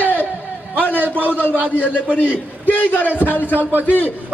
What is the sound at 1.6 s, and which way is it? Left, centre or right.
Speech, right.